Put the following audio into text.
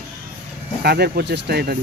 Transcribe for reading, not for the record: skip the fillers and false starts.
কাদের প্রচেষ্টা এটা?